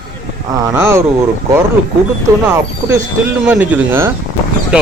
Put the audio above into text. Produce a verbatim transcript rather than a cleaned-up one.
ஆனால் அவர் ஒரு குரல் கொடுத்தோன்னா அப்படியே ஸ்டில்லுமா நிற்குதுங்க.